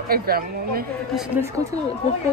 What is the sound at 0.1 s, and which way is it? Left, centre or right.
Speech, right.